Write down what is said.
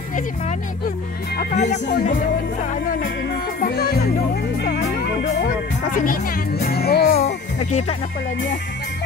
Kasi Manny, akala ko na doon sa ano, nag-inom ko. Baka nandoon sa ano, doon. Kasi, oo, nakita na pala niya.